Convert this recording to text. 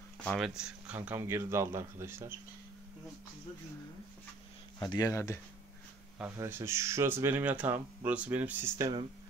Ahmet kankam geri daldı arkadaşlar. Hadi gel hadi. Arkadaşlar şurası benim yatağım. Burası benim sistemim.